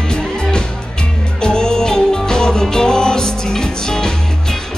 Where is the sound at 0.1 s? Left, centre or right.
Left.